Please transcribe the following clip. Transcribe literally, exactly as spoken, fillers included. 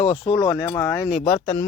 એવો ચૂલો ને એમાં એની બર્તન.